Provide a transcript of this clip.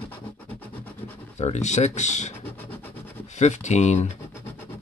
36, 15,